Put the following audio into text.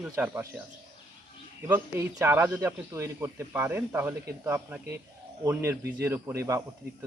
চারপাশে আছে। এবং এই চারা যদি আপনি তৈরি করতে পারেন তাহলে কিন্তু আপনাকে অন্যের বীজের উপরে বা অতিরিক্ত।